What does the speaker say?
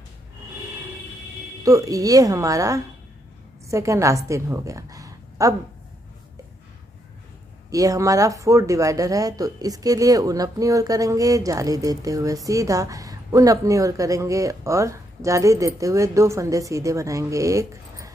तो ये हमारा सेकंड आस्तीन हो गया। अब ये हमारा फोर्थ डिवाइडर है, तो इसके लिए उन अपनी ओर करेंगे, जाली देते हुए सीधा उन अपनी ओर करेंगे और जाली देते हुए दो फंदे सीधे बनाएंगे, एक।